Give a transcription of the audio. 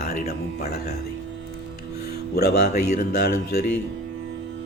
யாரிடமும் பழகாதே. உறவாக இருந்தாலும் சரி.